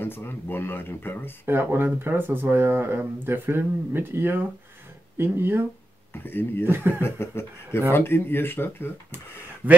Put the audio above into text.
Ein, One Night in Paris. Ja, One Night in Paris, das war ja der Film mit ihr, in ihr. In ihr. Der fand in ihr statt, ja.